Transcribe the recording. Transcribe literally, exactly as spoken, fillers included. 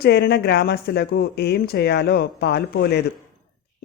చేరిన గ్రామస్తులకు ఏం చేయాలో పాలుపోలేదు.